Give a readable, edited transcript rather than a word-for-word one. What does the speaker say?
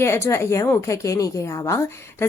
တဲ့အတွက်အရမ်းကိုခက်ခဲနေခဲ့တာပါ။ဒါ